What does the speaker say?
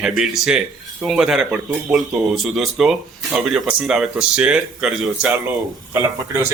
Habit છે, તો હું વધારે પડતું બોલતો હોઉં છું. દોસ્તો, વિડીયો પસંદ આવે તો શેર કરજો. ચાલો, કલર પકડ્યો છે.